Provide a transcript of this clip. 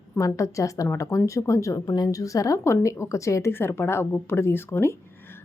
మంట వచ్చేస్తుంది అనమాట. కొంచెం కొంచెం ఇప్పుడు నేను చూసారా, కొన్ని ఒక చేతికి సరిపడా ఒక గుప్పుడు తీసుకొని.